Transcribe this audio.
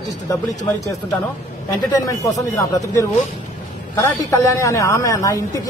డబ్బులు ఇచ్చి మరీ చేస్తుంటాను. ఎంటర్టైన్మెంట్ కోసం ఇది నా బ్రతుకు తెరువు. కరాటే కళ్యాణి అనే ఆమె నా ఇంటికి.